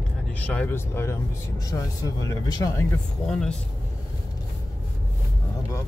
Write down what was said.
Ja, die Scheibe ist leider ein bisschen scheiße, weil der Wischer eingefroren ist. Aber